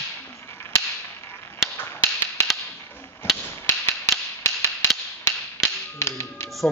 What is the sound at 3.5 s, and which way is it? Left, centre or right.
Mechanisms, left.